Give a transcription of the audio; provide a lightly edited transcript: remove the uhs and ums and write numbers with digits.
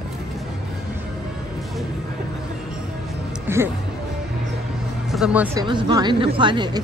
So the most famous bar in the planet.